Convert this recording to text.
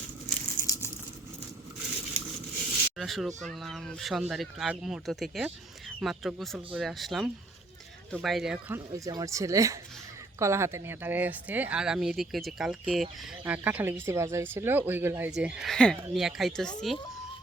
শুরু করলাম সন্ধ্যার একটু আগ মুহূর্ত থেকে, মাত্র গোসল করে আসলাম। তো বাইরে এখন ওই যে আমার ছেলে কলা হাতে নিয়ে দাঁড়িয়ে আছে, আর আমি এদিকে যে কালকে কাঁঠালি বিচি বাজা হয়েছিল ওইগুলো এই যে নিয়ে খাইতেছি।